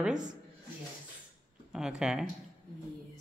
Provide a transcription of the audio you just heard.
Yes. Okay. Yes.